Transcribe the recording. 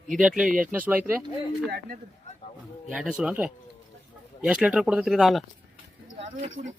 ಇದು ಎಷ್ಟನೇ ಸುಲ ಐತ್ರಿ? ಎರಡನೇ ಸುಲ ಅನ್ರಿ. ಎಷ್ಟು ಲೀಟ್ರ್ ಕೊಡ್ತೈತ್ರಿ ಇದು ಹಾಲು?